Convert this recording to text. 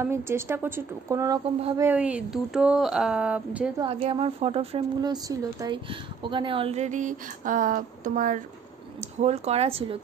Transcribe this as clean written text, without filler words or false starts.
আমি চেষ্টা করছি কোনো রকমভাবে ওই দুটো, যেহেতু আগে আমার ফটো ফ্রেমগুলো ছিল তাই ওখানে অলরেডি তোমার হোল করা ছিল।